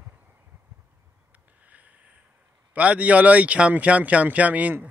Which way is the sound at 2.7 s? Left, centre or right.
Right.